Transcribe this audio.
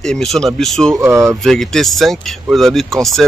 Émission na biso Vérité 5 oyo ezali concept.